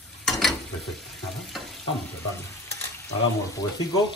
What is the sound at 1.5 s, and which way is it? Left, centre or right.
Frying, centre.